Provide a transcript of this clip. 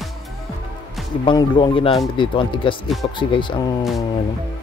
Ibang glue ang ginamit dito, ang tigas epoxy guys ang ano.